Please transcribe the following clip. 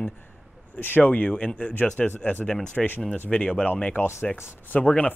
Show you just as a demonstration in this video, but I'll make all 6. So we're going to